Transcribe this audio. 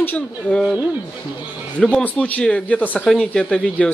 Ну, в любом случае, где-то сохраните это видео.